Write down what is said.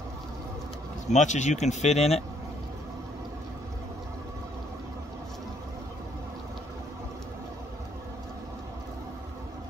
As much as you can fit in it.